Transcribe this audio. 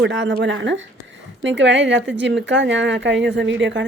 ഇടാവുന്ന പോലാണ്. നിങ്ങൾക്ക് വേണമെങ്കിൽ ഇതിനകത്ത് ജിമിക്ക ഞാൻ കഴിഞ്ഞ ദിവസം വീഡിയോ.